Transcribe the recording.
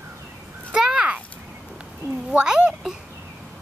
That! What?